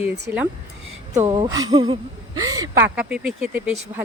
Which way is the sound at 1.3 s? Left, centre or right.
Centre.